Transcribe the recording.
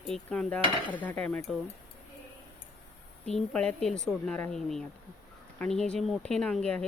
एक कांदा, अर्धा टॅमॅटो, 3 पळ्या तेल सोडणार आहे मी आता. आणि हे जे मोठे नांगे आहेत.